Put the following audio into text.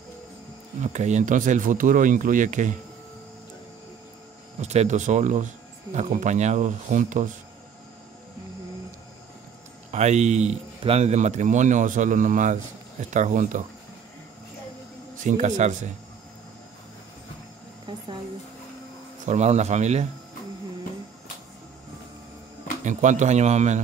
Ok, entonces el futuro incluye ¿qué? Ustedes dos solos, Sí. Acompañados, juntos. ¿Hay planes de matrimonio o solo nomás estar juntos? Sin casarse. Casarse. ¿Formar una familia? ¿En cuántos años más o menos?